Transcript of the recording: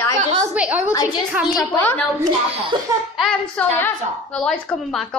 Wait, I will take the camera back. No. So yeah, the light's coming back.